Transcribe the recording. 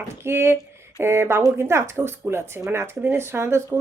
আজকে বাবুর কিন্তু আজকেও স্কুল আছে, মানে আজকের দিনে সাধারণত স্কুল।